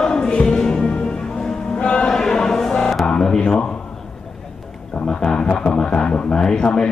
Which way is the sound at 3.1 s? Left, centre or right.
Centre.